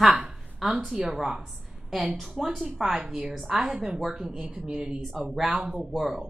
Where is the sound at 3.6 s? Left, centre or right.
Centre.